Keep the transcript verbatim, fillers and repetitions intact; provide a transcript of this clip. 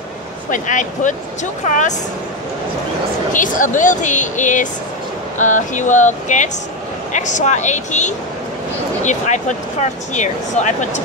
When I put two cards, his ability is uh, he will get extra A P if I put card here. So I put two.